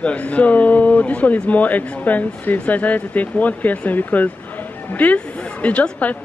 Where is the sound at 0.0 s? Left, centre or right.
Centre.